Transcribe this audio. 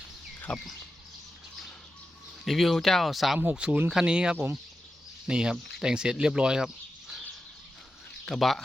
ครับ รีวิวเจ้า 360 คันนี้ครับผม นี่ครับ แต่งเสร็จเรียบร้อยครับ กระบะ